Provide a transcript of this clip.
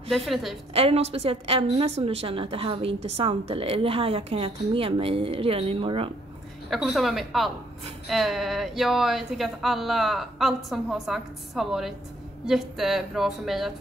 Definitivt. Är det något speciellt ämne som du känner att det här var intressant eller är det här jag kan ta med mig redan imorgon? Jag kommer ta med mig allt. Jag tycker att allt som har sagts har varit jättebra för mig att